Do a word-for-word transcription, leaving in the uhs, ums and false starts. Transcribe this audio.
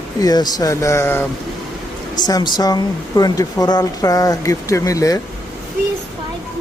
ইয়া সালাম, Samsung twenty four ultra গিফটে মিলে। P S five.